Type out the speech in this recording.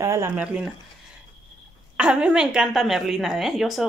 Ah, la Merlina. A mí me encanta Merlina, ¿eh? Yo